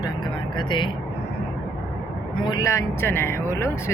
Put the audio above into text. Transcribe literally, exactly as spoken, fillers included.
ರಂಗಮಾರ್ಗ ಅದೇ ಮೂಲ ಅಂಚನೆ ಓಲು.